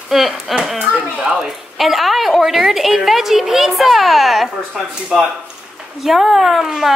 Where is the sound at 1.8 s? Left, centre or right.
Centre.